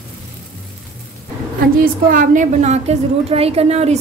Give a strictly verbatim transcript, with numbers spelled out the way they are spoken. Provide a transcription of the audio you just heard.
हाँ जी, इसको आपने बना के ज़रूर ट्राई करना और।